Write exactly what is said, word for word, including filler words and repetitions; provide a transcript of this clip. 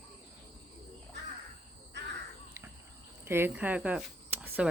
โอเคค่ะก็สวัส